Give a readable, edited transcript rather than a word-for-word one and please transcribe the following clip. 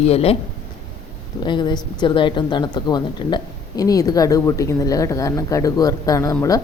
തീയല്ലേ, ഏകദേശം ചെറുതായിട്ടൊന്ന് തണുത്തൊക്കെ വന്നിട്ടുണ്ട്. ഇനി ഇത് കടുക് പൊട്ടിക്കുന്നില്ല കേട്ടോ, കാരണം കടുക് വറുത്താണ് നമ്മൾ.